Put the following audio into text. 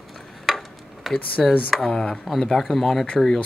It says on the back of the monitor, you'll